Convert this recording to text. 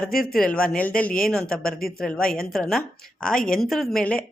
ಬರ್ದಿರ್ತೀರಲ್ವ, ನೆಲದಲ್ಲಿ ಏನು ಅಂತ ಬರ್ದಿರ್ತೀರಲ್ವ ಯಂತ್ರನ, ಆ ಯಂತ್ರದ ಮೇಲೆ.